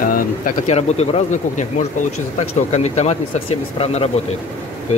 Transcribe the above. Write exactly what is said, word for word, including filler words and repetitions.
Так как я работаю в разных кухнях, может получиться так, что конвектомат не совсем исправно работает. То